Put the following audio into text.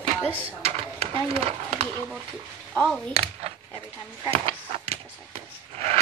Like this. Now you'll be able to ollie every time you practice, just like this.